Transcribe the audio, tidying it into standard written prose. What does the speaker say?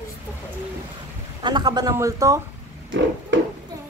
Anak ka ba ng multo? Hindi.